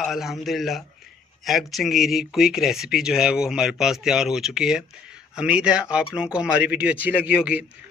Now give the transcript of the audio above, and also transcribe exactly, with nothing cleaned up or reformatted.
अल्हम्दुलिल्लाह एग चंगेरी quick recipe जो है वो हमारे पास तैयार हो चुकी है। उम्मीद है आप लोगों को हमारी वीडियो अच्छी लगी होगी।